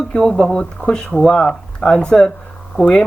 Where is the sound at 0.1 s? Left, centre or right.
Centre.